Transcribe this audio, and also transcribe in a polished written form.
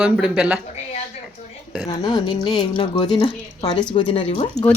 ಬಿಡು ಬೆಲ್ಲ. ನಾನು ನಿನ್ನೆ ಇವನ್ನ ಗೋಧಿನ, ಪಾಲಿಸ್ ಗೋಧಿನ ರೀ.